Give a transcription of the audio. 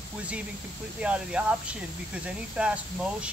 was even completely out of the option because any fast motion.